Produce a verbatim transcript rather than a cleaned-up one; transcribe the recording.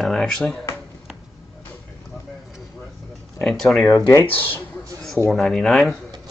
Actually. Antonio Gates, four ninety-nine.